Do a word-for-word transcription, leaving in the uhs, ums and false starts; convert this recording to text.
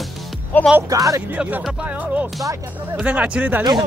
Ô, mas o cara aqui, ó, tá atrapalhando. Ô, sai, que atravessou. Ô, Zé Gatilho dali.